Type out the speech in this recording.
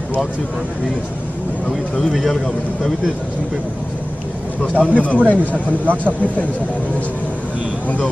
Blocks వేయలేదు sir. తవ్వి తవ్వి వేయాలి కాబట్టి తవ్వితే స్లిప్ అయిపోతుంది సార్. అప్లిఫ్ట్ కూడా అయింది సార్, కొన్ని బ్లాక్స్ అప్లిఫ్ట్ అయింది సార్. కొంత.